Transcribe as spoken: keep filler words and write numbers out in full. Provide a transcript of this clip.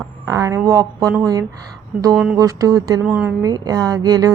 आणि वॉक पण होईल, दोन गोष्टी होतील म्हणून मी गेले.